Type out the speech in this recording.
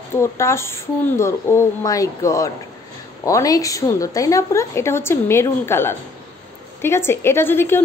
কতটা সুন্দর, ও মাই গড, অনেক সুন্দর, তাই না আপুরা? এটা হচ্ছে মেরুন কালার, ঠিক আছে? এটা যদি কেউ